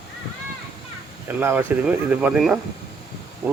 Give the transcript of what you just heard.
எல்லா வசதியுமே. இது பார்த்திங்கன்னா.